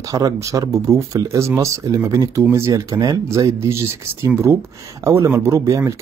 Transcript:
نتحرك ب sharp probe في ال isthmus اللي ما بين ال two mesial canal زي ال DG 16 probe. أول لما ال probe بيعمل.